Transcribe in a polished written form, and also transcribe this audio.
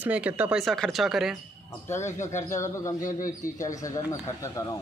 में कितना पैसा खर्चा करें? अब तक इसमें खर्चा कर तो कम से कम 30-40 हज़ार में खर्चा कर रहा हूँ।